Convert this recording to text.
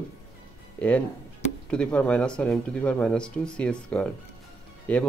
N to the power minus one M to the power minus two C square. M.